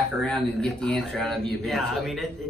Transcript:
Around and get the answer out of you eventually. Yeah, I mean, it.